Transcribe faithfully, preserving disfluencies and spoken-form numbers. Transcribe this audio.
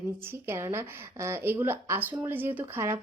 নিচ্ছি, কেননা এগুলো আসনগুলো যেহেতু খারাপ।